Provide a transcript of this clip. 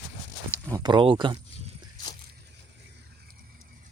О, проволока.